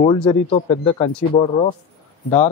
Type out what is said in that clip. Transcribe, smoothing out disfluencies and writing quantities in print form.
Gold జరీతో పెద్ద Kanchi border of dark.